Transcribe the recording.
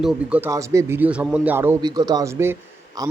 অভিজ্ঞতা আসবে, ভিডিও সম্বন্ধে আরও অভিজ্ঞতা আসবে।